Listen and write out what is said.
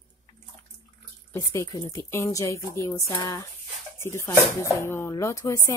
M espere ke nou te enjoy videyo sa. Si toutfwa nou bezwen yon lòt resèt.